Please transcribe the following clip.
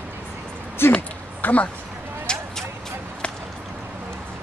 Jimmy, come on.